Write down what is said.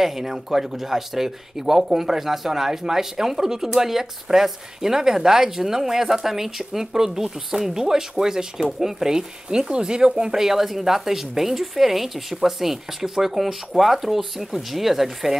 Né, um código de rastreio igual compras nacionais, mas é um produto do AliExpress. E na verdade não é exatamente um produto, são duas coisas que eu comprei. Inclusive eu comprei elas em datas bem diferentes, tipo assim, acho que foi com uns 4 ou 5 dias a diferença.